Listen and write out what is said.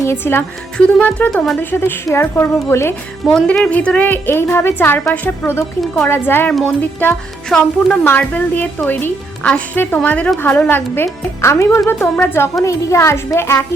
নিয়েছিলাম শুধুমাত্র তোমাদের সাথে শেয়ার করব বলে। মন্দিরের ভিতরে এইভাবে চারপাশটা প্রদক্ষিণ করা যায়, আর মন্দিরটা সম্পূর্ণ মার্বেল দিয়ে তৈরি। আসলে তোমাদেরও ভালো লাগবে। আমি বলবো তোমরা যখন এইদিকে আসবে এক